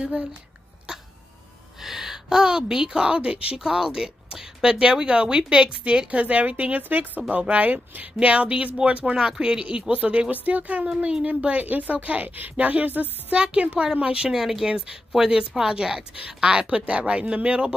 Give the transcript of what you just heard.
Oh, B called it. She called it. But there we go. We fixed it because everything is fixable, right? Now, these boards were not created equal, so they were still kind of leaning, but it's okay. Now, here's the second part of my shenanigans for this project. I put that right in the middle.